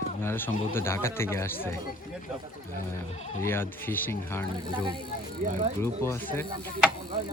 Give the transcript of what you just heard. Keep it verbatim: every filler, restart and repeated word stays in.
ওনারা সম্ভবত ঢাকা থেকে আসছে। আহ, রিয়াদ fishing hunt group, গ্রুপও আছে।